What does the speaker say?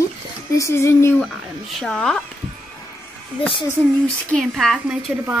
This is a new item shop. This is a new skin pack. Make sure to buy.